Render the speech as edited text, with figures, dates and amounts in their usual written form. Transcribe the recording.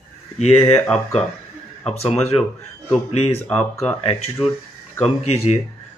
ये है आपका, आप समझ रहे हो। तो प्लीज़ आपका एटीट्यूड कम कीजिए।